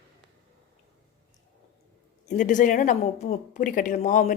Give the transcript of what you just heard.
இந்த டிசைனோட நம்ம பூரி கட்டியில் மாவு மாதிரி.